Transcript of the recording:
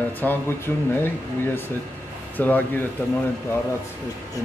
Ցանկությունն է ու ես այդ ծրագիրը տնօրեն դառած այդ։